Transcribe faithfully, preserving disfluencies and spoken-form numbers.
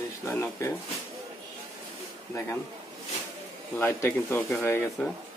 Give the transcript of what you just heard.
Line ওকে, দেখেন লাইটটা কিন্তু ওকে হয়ে গেছে।